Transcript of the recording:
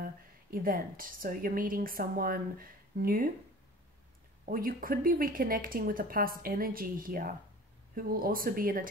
event. So you're meeting someone new, or you could be reconnecting with a past energy here who will also be in a